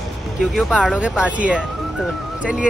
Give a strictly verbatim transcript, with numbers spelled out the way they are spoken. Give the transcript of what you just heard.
क्योंकि वो पहाड़ों के पास ही है। तो चलिए।